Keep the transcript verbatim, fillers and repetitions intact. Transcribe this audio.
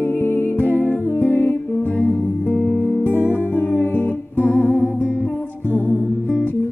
Every breath, every power has come to.